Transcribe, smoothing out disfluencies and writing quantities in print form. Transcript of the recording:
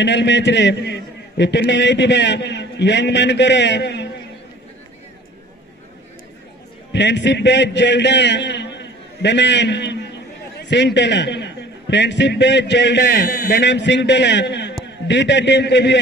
Final match रे उत्तीर्ण ହୋଇଥିବା ୟଙ୍ଗ ମାନଙ୍କର ଫ୍ରେଣ୍ଡସିପ ବଏଜ ଜଲଡା ବନାମ ସିଂଟୋଲା, ଫ୍ରେଣ୍ଡସିପ ବଏଜ ଜଲଡା ବନାମ ସିଂଟୋଲା, ଦୁଇଟା ଟିମ୍ को भी।